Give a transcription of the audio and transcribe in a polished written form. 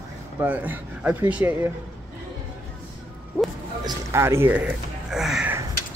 But I appreciate you. Let's get out of here.